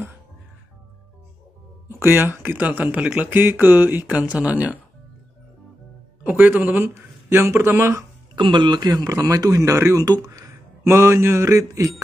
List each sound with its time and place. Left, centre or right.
1.9 s speech: right
4.1 s speech: centre
6.2 s a man's voice: right
8.4 s a man's voice: right
10.2 s mantra: right